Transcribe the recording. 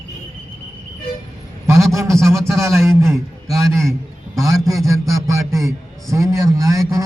11 సంవత్సరాలు అయింది, కానీ భారతీయ జనతా పార్టీ సీనియర్ నాయకులు.